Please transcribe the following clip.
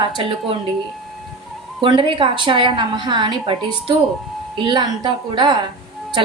చల్లుకోండి. పుండరీకాక్షాయ నమః అని పఠిస్తూ ఇల్లంతా కూడా.